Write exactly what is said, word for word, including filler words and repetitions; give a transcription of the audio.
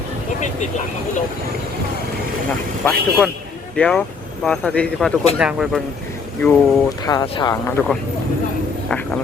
นะไปทุกคนเดี๋ยวบาสตีสิพาทุกคนย่างไปเบิ่งอยู่ท่าฉางนะทุกคน อ่ะกำลัง